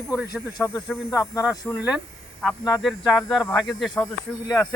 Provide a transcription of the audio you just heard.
পরিষদের সদস্যবৃন্দ আপনারা শুনলেন, আপনাদের যার যার ভাগে যে সদস্যগুলি আছে।